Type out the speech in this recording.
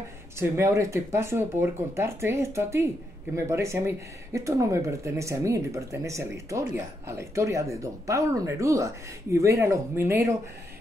Se me abre este espacio de poder contarte esto a ti, que me parece a mí. Esto no me pertenece a mí, le pertenece a la historia de don Pablo Neruda, y ver a los mineros.